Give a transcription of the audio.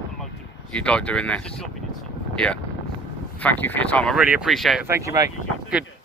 I like doing this. You'd like doing this? It's a job in itself. Yeah. Thank you for your time. I really appreciate it. Thank you, mate. Good.